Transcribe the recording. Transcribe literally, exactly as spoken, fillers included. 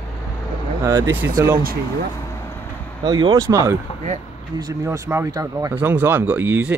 Uh, this is the long. Cheer you up. Oh, your Osmo. Yeah, using the Osmo, you don't like As long as I haven't got to use it.